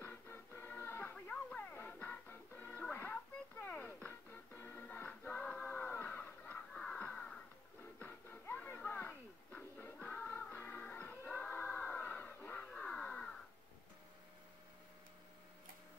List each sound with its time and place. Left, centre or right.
0.0 s music: left
6.7 s a sound: centre
8.0 s music: left
12.7 s crow: centre